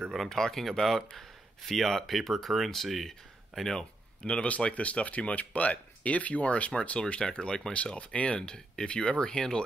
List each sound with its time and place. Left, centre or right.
0.3 s speech: centre
4.3 s speech: left